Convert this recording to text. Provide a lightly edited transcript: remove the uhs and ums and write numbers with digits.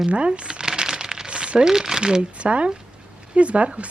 Майонез, сир, яйце і зверху.